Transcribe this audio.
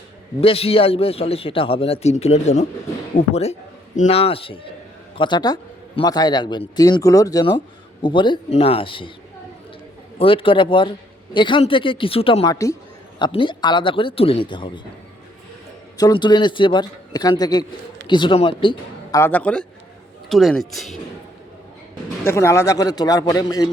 বেশি আসবে, চলে সেটা হবে না। 3 কিলোর যেন উপরে না আসে, কথাটা মাথায় রাখবেন, 3 কিলোর যেন উপরে না আসে। ওয়েট করার পর এখান থেকে কিছুটা মাটি আপনি আলাদা করে তুলে নিতে হবে। চলুন তুলে নিচ্ছি। এবার এখান থেকে কিছুটা মাটি আলাদা করে তুলে নিচ্ছি। দেখুন, আলাদা করে তোলার পরে এই